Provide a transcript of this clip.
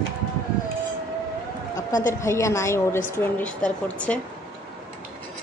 আপনাদের ভাইয়া নাই, ও রেস্টুরেন্ট ইফতার করছে।